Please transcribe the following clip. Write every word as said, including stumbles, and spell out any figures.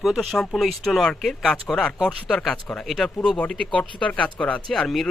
মতো সম্পূর্ণ স্টোন ওয়ার্কের কাজ করা আর কটসুতার কাজ করা। এটার পুরো বডিতে কটসুতার কাজ করা আছে আর মিরর।